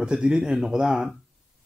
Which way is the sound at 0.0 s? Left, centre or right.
Centre.